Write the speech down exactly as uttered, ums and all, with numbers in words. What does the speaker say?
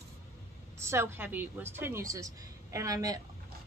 So heavy was ten uses, and I'm at